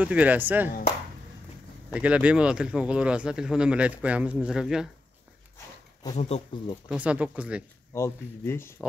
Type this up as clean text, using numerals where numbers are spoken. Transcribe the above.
O'tib berasiz, akalar, bemalol telefon qilaverasizlar. Telefon nomerini aytib qo'yamiz, Mirzarovjon. 99lik. 99lik. 605.